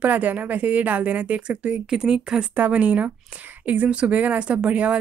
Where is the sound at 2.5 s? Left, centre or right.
Right.